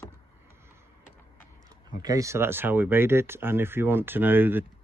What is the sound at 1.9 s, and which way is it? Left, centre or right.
Speech, centre.